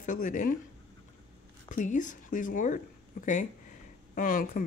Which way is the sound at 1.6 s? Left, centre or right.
Left.